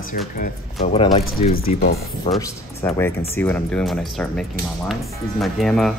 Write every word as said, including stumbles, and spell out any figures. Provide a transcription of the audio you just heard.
Haircut. But what I like to do is debulk first, so that way I can see what I'm doing when I start making my lines. Use my Gamma.